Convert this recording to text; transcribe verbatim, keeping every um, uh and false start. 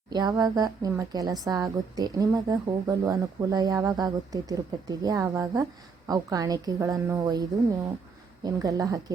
ಯಾವಾಗ ನಿಮ್ಮ ಕೆಲಸ ಆಗುತ್ತೆ, ನಿಮಗೆ ಹೋಗಲು ಅನುಕೂಲ ಯಾವಾಗ ಆಗುತ್ತೆ ತಿರುಪತಿಗೆ, ಆವಾಗ ಅವು ಕಾಣಿಕೆಗಳನ್ನು ಒಯ್ದು ನೀವು ಏನು ಗಲ್ಲ ಹಾಕಿ.